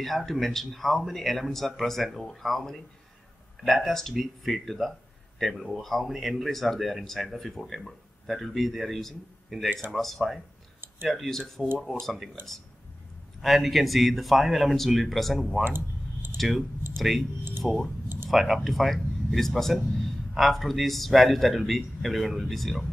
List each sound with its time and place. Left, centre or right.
0.0 s speech: centre
13.4 s speech: centre
15.6 s clicking: right
16.3 s speech: centre
17.6 s speech: centre
18.0 s a sound: right
18.3 s speech: centre